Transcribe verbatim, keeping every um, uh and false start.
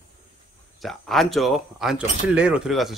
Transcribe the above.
자, 안쪽, 안쪽 실내로 들어가서.